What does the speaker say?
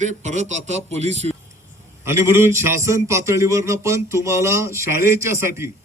परत आता पोलीस आणि म्हणून शासन पातळीवरनं पण तुम्हाला शाळेच्यासाठी.